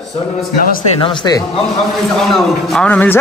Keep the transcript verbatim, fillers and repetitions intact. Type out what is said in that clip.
नमस्ते नमस्ते, आउन मिल्छ?